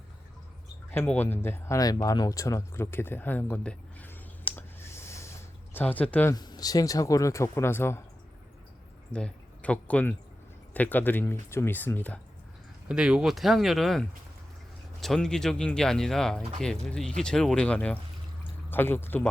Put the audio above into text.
해 먹었는데 하나에 15,000원 그렇게 하는 건데, 자, 어쨌든 시행착오를 겪고 나서 네, 겪은 대가들이 좀 있습니다. 근데 요거 태양열은 전기적인 게 아니라 이게 제일 오래 가네요. 가격도.